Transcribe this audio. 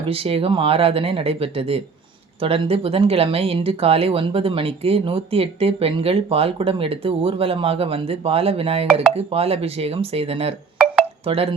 அபிஷேகம் ஆராதனை நடைபெற்றது. தொடர்ந்து புதன்கிழமை இன்று காலை 9 மணிக்கு 108 பெண்கள் பால்குடம் எடுத்து ஊர்வலமாக வந்து பால விநாயகருக்கு பால் அபிஷேகம் செய்தனர். தொடர்ந்து.